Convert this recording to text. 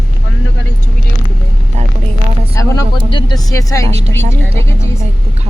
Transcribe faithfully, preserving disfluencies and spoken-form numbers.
অন্ধকারের ছবিটা উঠবে। তারপরে এগারোটার সময় এখনো পর্যন্ত শেষ হয়নি বাসটা থামে, ব্রিজটা, দেখেছিস? তখন আমরা একটু।